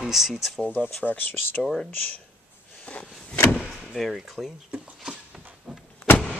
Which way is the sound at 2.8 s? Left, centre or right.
Left.